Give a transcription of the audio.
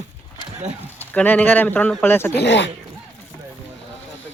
कण्या निघाल्या मित्रांनो पळ्यासाठी.